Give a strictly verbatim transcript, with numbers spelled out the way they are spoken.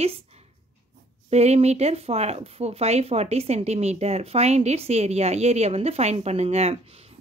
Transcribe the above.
Perimeter five forty centimeter. Find its area. Area வந்து find பண்ணுங்க.